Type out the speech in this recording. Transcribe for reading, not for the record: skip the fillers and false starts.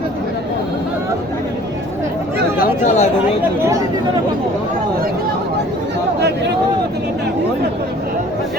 গামছা লাগবে।